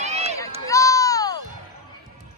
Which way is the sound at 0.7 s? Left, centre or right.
Centre.